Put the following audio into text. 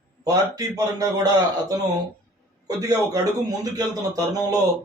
Party పరంగా కూడా అతను కొద్దిగా ఒక అడుగు ముందుకెళ్తున్న తరుణంలో.